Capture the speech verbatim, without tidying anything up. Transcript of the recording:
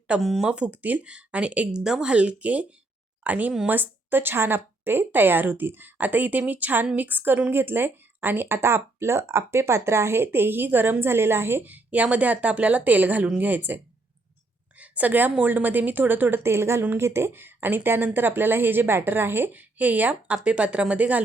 टम्म फुगतील आणि एकदम हलके आणि मस्त छान आप्पे तयार होतील. आता इथे मी छान मिक्स करून घेतलं आहे आणि आता आपलं आप्पे पात्र आहे तेही गरम झालेलं आहे. यामध्ये आता आपल्याला तेल घालून घ्यायचं आहे. सगळ्या मोल्डमध्ये मी थोडं थोडं तेल घालून घेते आणि त्यानंतर आपल्याला हे जे बॅटर आहे हे या आप्पे पात्रामध्ये घालून.